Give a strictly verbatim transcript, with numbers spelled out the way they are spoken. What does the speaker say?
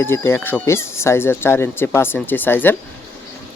কেজিতে একশো পিস, সাইজের চার ইঞ্চি পাঁচ ইঞ্চি সাইজের।